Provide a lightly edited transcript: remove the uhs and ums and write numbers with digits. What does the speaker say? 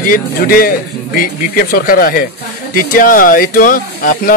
যদি BPF চৰকাৰ আহে, তেতিয়া এইটো আপোনাৰ।